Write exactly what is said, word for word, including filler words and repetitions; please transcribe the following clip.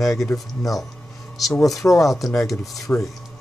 Negative? No. So we'll throw out the negative three.